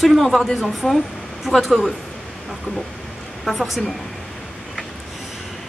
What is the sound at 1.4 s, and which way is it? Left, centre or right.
Speech, centre.